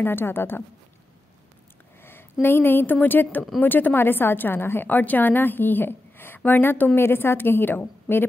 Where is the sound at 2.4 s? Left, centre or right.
Left.